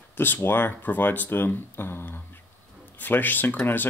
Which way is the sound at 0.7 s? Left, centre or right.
Left.